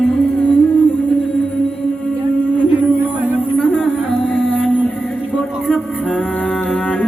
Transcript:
ลงนานบทขับขาน